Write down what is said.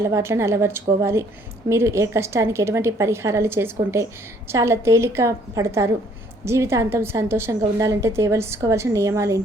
అలవాట్లను అలవర్చుకోవాలి? మీరు ఏ కష్టానికి ఎటువంటి పరిహారాలు చేసుకుంటే చాలా తేలిక పడతారు? జీవితాంతం సంతోషంగా ఉండాలంటే తెలుసుకోవాల్సిన నియమాలు ఏంటి?